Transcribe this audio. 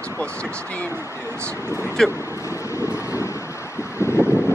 Plus 16 is 22.